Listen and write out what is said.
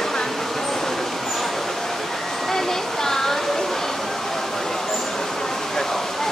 何ですか？ぜひ。